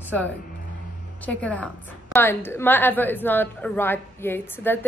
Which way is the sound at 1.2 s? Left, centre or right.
Centre.